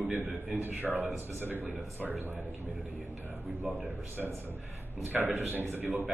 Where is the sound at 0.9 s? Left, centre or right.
Right.